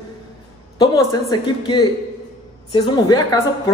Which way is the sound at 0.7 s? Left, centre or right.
Centre.